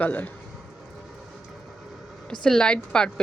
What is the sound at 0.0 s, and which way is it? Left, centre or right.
Speech, left.